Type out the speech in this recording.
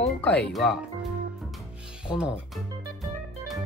今回はこの。